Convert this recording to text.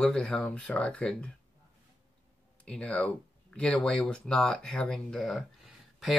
Lived at home so I could, you know, get away with not having to pay.